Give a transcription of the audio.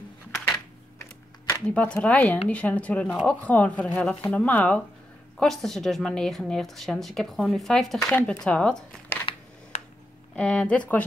Die batterijen, die zijn natuurlijk nou ook gewoon voor de helft van normaal. Kosten ze dus maar 99 cent. Dus ik heb gewoon nu 50 cent betaald. En dit kost